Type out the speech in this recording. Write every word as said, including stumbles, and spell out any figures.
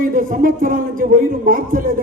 ఐదు సంవత్సరాల నుంచి వైరు మార్చలేదు.